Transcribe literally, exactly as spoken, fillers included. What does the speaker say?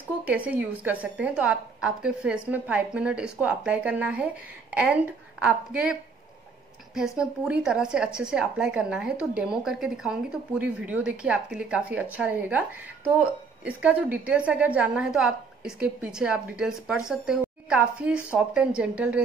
इसको कैसे यूज़ कर सकते हैं, तो आप आपके फेस में फाइव मिनट इसको अप्लाई करना है एंड आपके फेस में पूरी तरह से अच्छे से अप्लाई करना है। तो डेमो करके दिखाऊंगी, तो पूरी वीडियो देखिए, आपके लिए काफ़ी अच्छा रहेगा। तो इसका जो डिटेल्स अगर जानना है तो आप इसके पीछे आप डिटेल्स पढ़ सकते हो। काफ़ी soft and gentle.